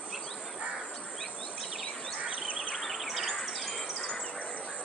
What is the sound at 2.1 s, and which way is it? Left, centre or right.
Insect, right.